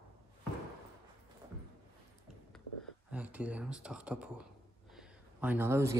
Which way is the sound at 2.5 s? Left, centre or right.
Centre.